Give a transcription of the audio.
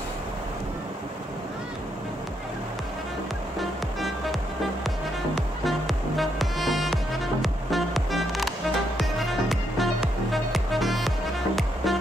(no speech)